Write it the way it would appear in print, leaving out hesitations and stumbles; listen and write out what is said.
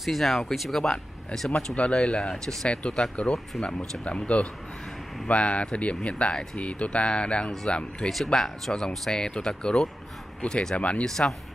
Xin chào quý chị và các bạn. Trước mắt chúng ta đây là chiếc xe Toyota Cross phiên bản 1.8G. Và thời điểm hiện tại thì Toyota đang giảm thuế trước bạ cho dòng xe Toyota Cross. Cụ thể giá bán như sau.